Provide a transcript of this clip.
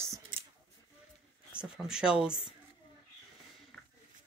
So from Shells.